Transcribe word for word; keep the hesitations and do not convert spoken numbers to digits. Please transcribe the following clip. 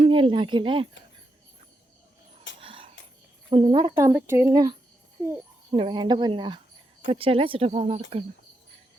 എല്ലാക്കില്ലേ? ഒന്ന് നടക്കാൻ പറ്റുമില്ല. വേണ്ട പൊന്നാ, കൊച്ചല്ലേ വെച്ചിട്ട് പോകാൻ നടക്കണം.